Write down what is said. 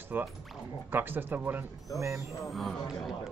12 vuoden meemi. Ah, okei.